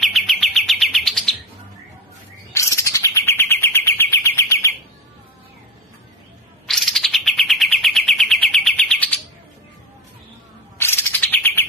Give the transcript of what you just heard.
(no speech)